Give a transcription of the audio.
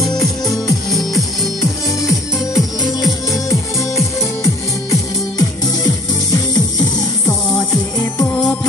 (no speech)